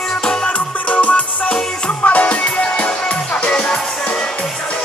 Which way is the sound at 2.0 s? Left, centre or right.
Left.